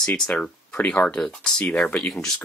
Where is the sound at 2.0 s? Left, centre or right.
Centre.